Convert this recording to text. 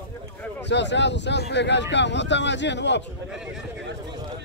Все, сразу, сразу по игрокам. Ну там один, вот.